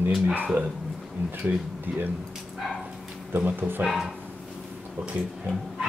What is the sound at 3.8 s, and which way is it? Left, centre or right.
Speech, centre.